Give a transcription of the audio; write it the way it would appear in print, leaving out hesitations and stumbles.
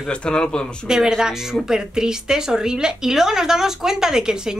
Esto no lo podemos subir De verdad, súper triste, es horrible. Y luego nos damos cuenta de que el señor